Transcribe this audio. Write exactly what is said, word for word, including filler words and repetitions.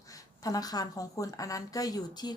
ธนาคารของคุณอันนั้นก็อยู่ที่